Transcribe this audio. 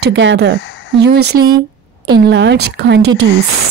Together, usually in large quantities.